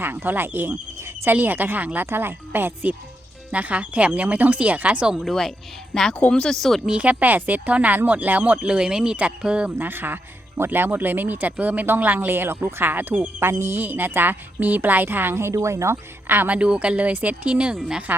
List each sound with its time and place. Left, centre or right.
0.0 s speech: right; by 5.1 s centre
5.1 s speech: centre
6.8 s speech: right
9.7 s speech: right
16.2 s speech: right
16.6 s speech: centre
18.1 s speech: right